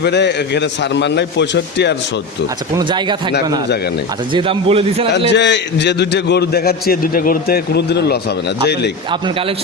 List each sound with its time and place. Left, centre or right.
0.0 s a man's voice: left
2.7 s a man's voice: centre
5.3 s a man's voice: left
9.0 s a man's voice: centre